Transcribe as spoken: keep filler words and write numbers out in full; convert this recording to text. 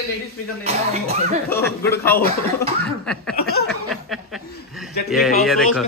Ladies figure लेना हो तो गुड़ खाओ, चटनी खाओ, ये ये देखो।